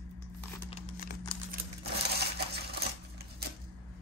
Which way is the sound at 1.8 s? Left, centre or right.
Right.